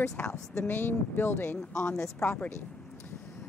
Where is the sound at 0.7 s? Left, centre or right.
Left.